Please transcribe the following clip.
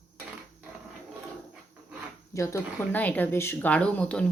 যতক্ষণ না এটা বেশ গাঢ় মতন।